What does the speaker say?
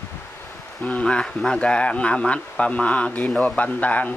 Magang amat pama gindu bantang.